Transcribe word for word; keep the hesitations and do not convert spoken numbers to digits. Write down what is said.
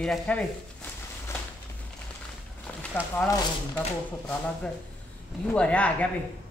रखा वे इसका काला हो तो सुथरा लग यू हरा आ गया बे।